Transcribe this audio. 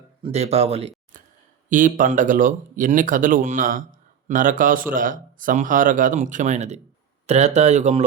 దీపావళి. ఈ పండగలో ఎన్ని కథలు ఉన్నా నరకాసుర సంహారగాథ ముఖ్యమైనది. త్రేతాయుగంలో.